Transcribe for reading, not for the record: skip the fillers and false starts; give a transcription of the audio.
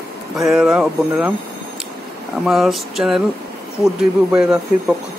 ভাইয়েরা ও বোনেরা, আমার channel food review by রাফির পক্ষ।